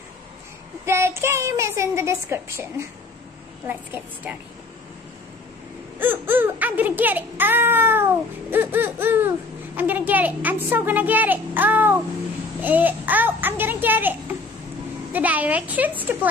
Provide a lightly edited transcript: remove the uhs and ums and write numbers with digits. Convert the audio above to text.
The game is in the description. Let's get started. Ooh, ooh, I'm gonna get it. Oh, ooh, ooh, ooh. I'm gonna get it. I'm so gonna get it. Oh, I'm gonna get it. The directions to play.